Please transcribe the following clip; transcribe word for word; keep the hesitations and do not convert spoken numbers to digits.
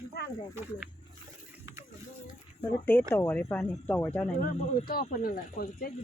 ทางแบบนี้ บ่ได้เตะต่อเลยฟ้านี่ต่อเจ้าไหน เออบ่อือต่อคนนั่นแหละคนเจ๊